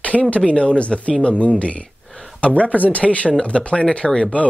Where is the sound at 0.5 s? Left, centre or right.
Left.